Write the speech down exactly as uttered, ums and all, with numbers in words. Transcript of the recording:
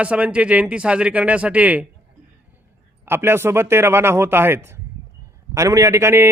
बाबासाहेबांची जयंती साजरी करण्यासाठी आपल्यासोबत ते रवाना होत आहेत आणि म्हणून या ठिकाणी.